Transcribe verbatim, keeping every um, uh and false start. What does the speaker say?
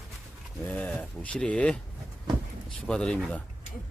예, 부시리 축하드립니다.